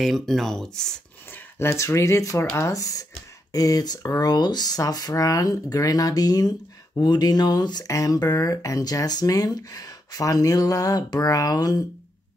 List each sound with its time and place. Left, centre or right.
0.0 s speech: centre
1.3 s speech: left